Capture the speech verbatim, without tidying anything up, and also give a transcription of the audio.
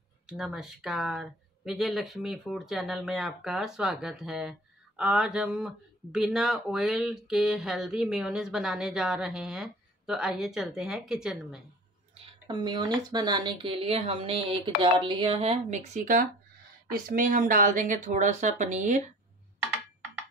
नमस्कार, विजय Lakshmi food channel में आपका स्वागत है। आज हम बिना ऑयल के हेल्दी मेयोनीज बनाने जा रहे हैं, तो आइए चलते हैं किचन में। हम मेयोनीज बनाने के लिए हमने एक जार लिया है मिक्सी का। इसमें हम डाल देंगे थोड़ा सा पनीर।